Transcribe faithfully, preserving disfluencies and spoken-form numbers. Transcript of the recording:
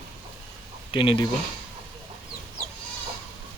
টেনে দিব।